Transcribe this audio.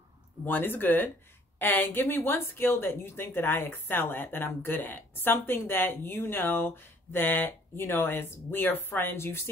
One is good. And give me one skill that you think that I excel at, that I'm good at. Something that you know, as we are friends, you've seen.